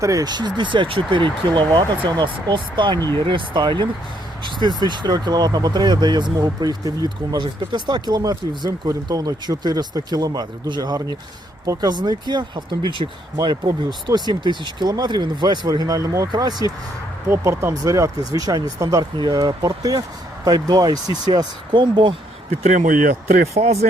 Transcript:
Батарея 64 кВт, це у нас останній рестайлінг. 64 кВт батарея дає змогу проїхати влітку в межах 500 км, взимку орієнтовно 400 км. Дуже гарні показники. Автомобільчик має пробігу 107 тисяч кілометрів, він весь в оригінальному окрасі. По портам зарядки звичайні стандартні порти Type 2 і CCS Combo, підтримує три фази.